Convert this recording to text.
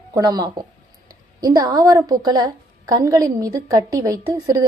குணமாகும். இந்த ஆவாரம் பூக்களை கண்களின் மீது கட்டி வைத்து சிறிது